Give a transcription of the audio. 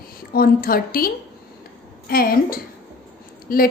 on 13 and let